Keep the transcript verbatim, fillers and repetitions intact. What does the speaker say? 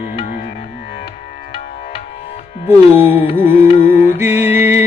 বহুদিন।